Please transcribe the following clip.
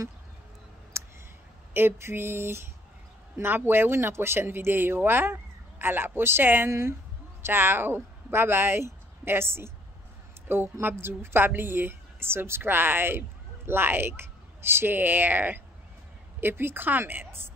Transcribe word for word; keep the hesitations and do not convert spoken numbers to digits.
Epi, n ap wè ou nan pwochèn videyo a. À la prochaine. Ciao. Bye bye. Mèsi. Oh, m ap di w, pa bliye subscribe, like, share, epi comment.